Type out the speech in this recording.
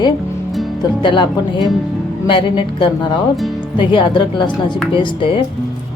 तर त्याला आपण हे मॅरिनेट करणार आहोत. तर ही अद्रक लसणाची पेस्ट आहे.